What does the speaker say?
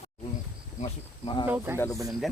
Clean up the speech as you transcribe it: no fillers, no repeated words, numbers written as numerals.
Mga sundalo ba nandyan?